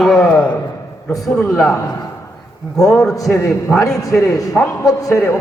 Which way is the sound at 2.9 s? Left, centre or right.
Centre.